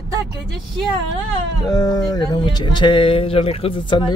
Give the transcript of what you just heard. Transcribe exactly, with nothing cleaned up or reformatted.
Ta cái chứ xe đó. Ờ, nó một chuyện xe cho nên cứ chân.